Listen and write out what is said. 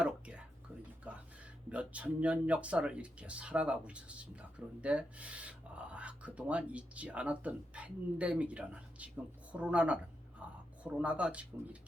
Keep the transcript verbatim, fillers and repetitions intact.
평화롭게, 그러니까 몇 천 년 역사를 이렇게 살아가고 있었습니다. 그런데 아, 그동안 있지 않았던 팬데믹이라는 지금 코로나라는 아, 코로나가 지금 이렇게.